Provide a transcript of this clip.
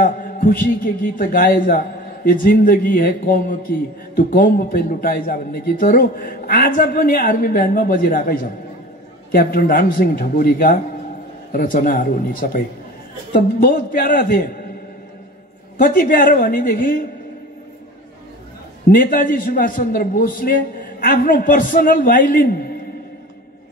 खुशी के गीत गाए जा, ये जिन्दगी है कौम की तू कौम पे लुटाए जा भन्ने गीतहरू आज पनि आर्मी ब्यान्डमा बजिरहेकै छन्। क्याप्टन रामसिंह ठकुरीका रचनाहरू हुने सबै त बहुत प्यारा थिए। कति प्यारो भनेदेखि नेताजी सुभाष चन्द्र बोसले आफ्नो पर्सनल भाइलिन।